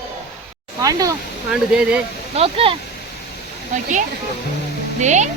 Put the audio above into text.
മാണ്ടു. മാണ്ടു, ദേ ദേ. നോക്ക്, നോക്കിയേ, ദേ.